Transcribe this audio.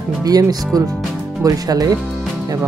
BM school বরিশালে। এবং।